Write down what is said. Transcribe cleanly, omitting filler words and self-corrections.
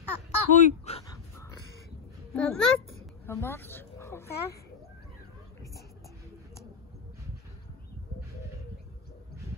Hoy. Mama. Mars.